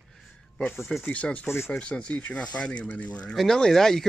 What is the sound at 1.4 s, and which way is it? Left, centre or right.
Speech, left.